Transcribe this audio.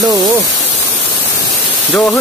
Lo. Jo.